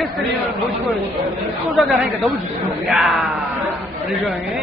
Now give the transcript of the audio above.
게스트님을 모시고 소주 한잔 하니까 너무 좋습니다. 이야, 그러죠.